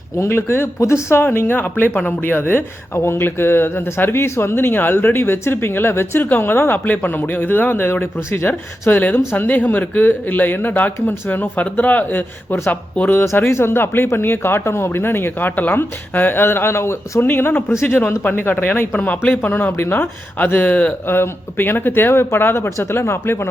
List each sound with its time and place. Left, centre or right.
0.2 s speech: left